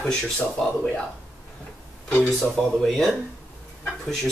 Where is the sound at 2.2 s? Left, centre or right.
Centre.